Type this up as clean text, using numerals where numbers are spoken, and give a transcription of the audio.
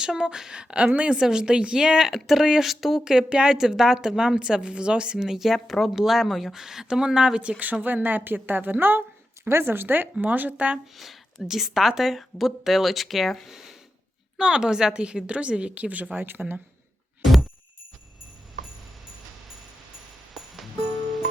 В них завжди є 3 штуки, 5 вдати вам це зовсім не є проблемою. Тому навіть якщо ви не п'єте вино, ви завжди можете дістати бутилочки. Ну, або взяти їх від друзів, які вживають вино.